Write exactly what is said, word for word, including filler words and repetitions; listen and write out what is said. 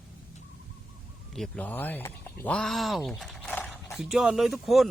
เรียบร้อย ว้าว สุดยอดเลยทุกคน